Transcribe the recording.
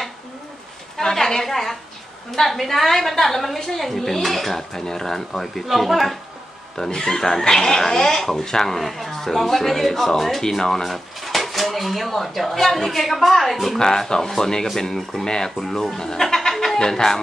ถ้ามันดัดไม่ได้อะ มันดัดไม่ได้ มันดัดแล้วมันไม่ใช่อย่าง นี่เป็น นี้ บรรยากาศภายในร้านออยบิวตี้นะครับ ตอนนี้เป็นการทำงานของช่างเสริมสวยสองพี่น้องนะครับ เอออย่างเงี้ยเหมาะเจาะ พี่อันนี่แกก็บ้าเลยจริง ลูกค้าสองคนนี้ก็เป็นคุณแม่คุณลูกนะครับ เดินทาง